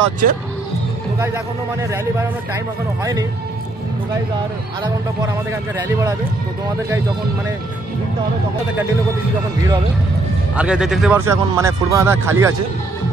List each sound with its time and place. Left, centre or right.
0.2 s speech: right
1.2 s speech: centre
3.0 s speech: centre
4.8 s speech: centre
10.5 s speech: centre